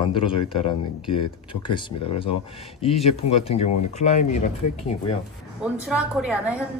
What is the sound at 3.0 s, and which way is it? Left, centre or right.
Speech, centre.